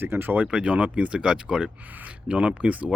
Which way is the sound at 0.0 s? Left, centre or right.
Right.